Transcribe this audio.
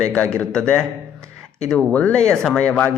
ಬೇಕಾಗಿರುತ್ತದೆ. ಇದು ಒಳ್ಳೆಯ ಸಮಯವಾಗಿ.